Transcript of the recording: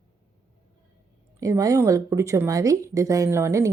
இது மாதிரி உங்களுக்கு பிடிச்ச மாதிரி டிசைனில் வந்து நீங்கள்.